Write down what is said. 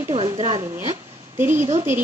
வந்துடாதீங்க. தெரியுதோ.